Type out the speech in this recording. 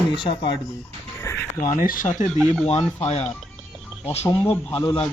নেশা কাটবে। গানের সাথে দেব ওয়ান ফায়ার, অসম্ভব ভালো লাগবে।